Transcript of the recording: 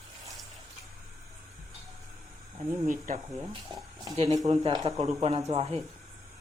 आणि मीठ टाकूया, जेणेकरून त्याचा कडूपणा जो आहे.